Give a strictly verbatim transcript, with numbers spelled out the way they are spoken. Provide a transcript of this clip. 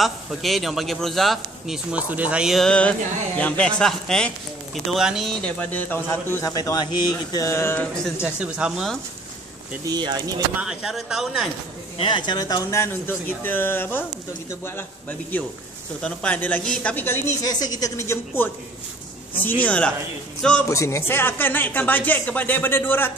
Okey, dia orang panggil Bro Zaf. Ni semua student saya yang best lah eh. Kita orang ni daripada tahun satu sampai tahun akhir kita sentiasa bersama. Jadi uh, ini memang acara tahunan. Ya, acara tahunan untuk kita apa? Untuk kita buatlah barbecue. So tahun depan ada lagi, tapi kali ni saya rasa kita kena jemput senior lah. So Jemput sini, eh? Saya akan naikkan bajet kepada daripada dua ratus.